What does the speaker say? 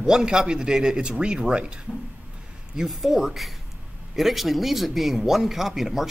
One copy of the data, it's read-write. You fork, it actually leaves it being one copy and it marks